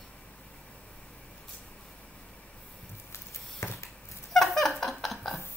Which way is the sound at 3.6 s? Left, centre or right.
Left.